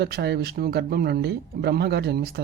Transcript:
విష్ణువు గర్భం నుండి బ్రహ్మగారు జన్మిస్తారు.